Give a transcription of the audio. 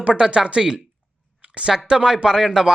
ചർച്ചയിൽ ശക്തമായി പറയേണ്ട.